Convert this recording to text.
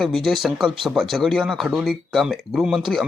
વિજય સંકલ્પ સભા ઝઘડિયાના ખડોલી ગામે ગૃહમંત્રી.